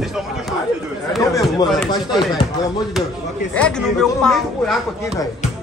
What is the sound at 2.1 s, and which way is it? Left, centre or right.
Speech, centre.